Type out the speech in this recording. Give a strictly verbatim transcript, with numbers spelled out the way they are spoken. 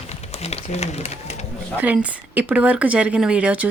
Friends, ఇప్పటి వరకు జరిగిన వీడియో.